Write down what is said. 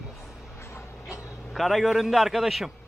Kara göründü arkadaşım.